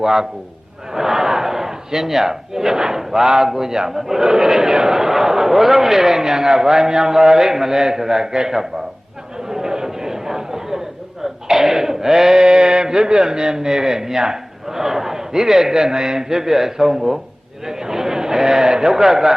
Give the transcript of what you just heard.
အားကိုရှင်းကြဘာကိုကြမလဲကိုလုံးနေတဲ့ဉာဏ်ကဘာဉာဏ်ပါလိမ့်မလဲဆိုတာကဲခတ်ပါအဲဖြစ်ပြမြင်နေတဲ့ဉာဏ်ဒီတဲ့တက်နိုင်ရင်ဖြစ်ပြအဆုံးကိုအဲဒုက္ခသ